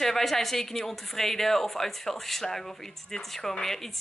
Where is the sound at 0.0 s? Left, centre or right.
Centre.